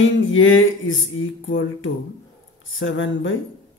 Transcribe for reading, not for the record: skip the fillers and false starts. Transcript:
A is equal to 7 by